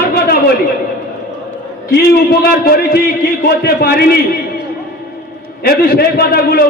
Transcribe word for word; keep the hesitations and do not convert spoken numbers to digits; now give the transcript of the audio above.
কথা বলি, কি উপকার করেছি কি করতে পারিনি, একটু সেই কথাগুলো।